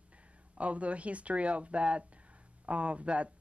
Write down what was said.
Of the history of that.